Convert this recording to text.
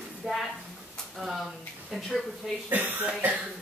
That interpretation of play into